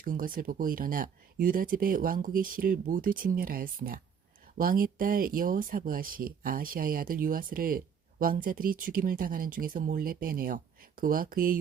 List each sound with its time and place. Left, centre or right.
0.0 s speech: right